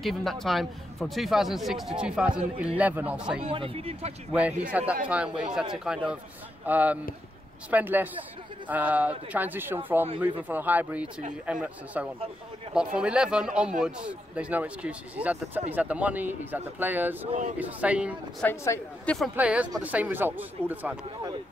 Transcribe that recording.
Give him that time from 2006 to 2011, I'll say even, where he's had that time where he's had to kind of spend less, the transition from moving from a Highbury to Emirates and so on. But from 11 onwards, there's no excuses. He's had the money, he's had the players. It's the same, different players, but the same results all the time.